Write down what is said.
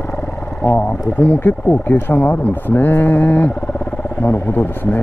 ああ、ここも結構傾斜があるんですね。なるほどですね。